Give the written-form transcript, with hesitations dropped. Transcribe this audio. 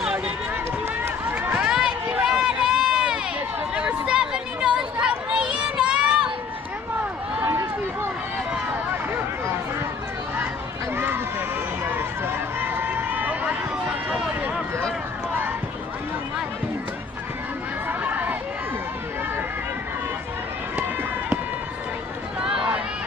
All right, be ready. Number 7, you know it's coming to you now. I love the fact that we know they're still. Yep. I know my.